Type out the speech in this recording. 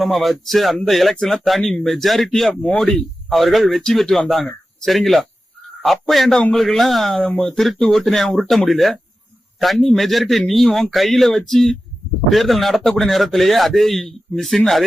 வச்சு அந்த எலெக்ஷன்ல தனி மெஜாரிட்டியா மோடி அவர்கள் வெற்றி பெற்று வந்தாங்க. சரிங்களா? அப்ப ஏன்டா உங்களுக்கு எல்லாம் திருட்டு ஓட்டு உருட்ட முடியல? தனி மெஜாரிட்டி நீ உன் கையில வச்சு தேர்தல் நடத்தக்கூடிய நேரத்திலேயே அதே மிஷின் அதே.